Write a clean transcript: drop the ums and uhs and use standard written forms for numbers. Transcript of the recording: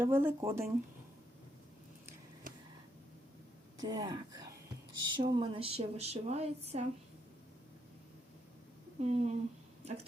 Великодень. Так, що в мене ще вишивається?